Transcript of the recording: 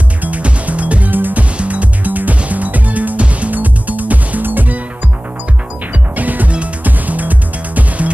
(no speech)